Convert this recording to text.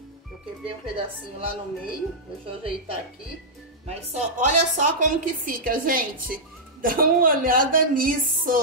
Eu quebrei um pedacinho lá no meio, deixa eu ajeitar aqui. Mas só, olha só como que fica, gente. Dá uma olhada nisso.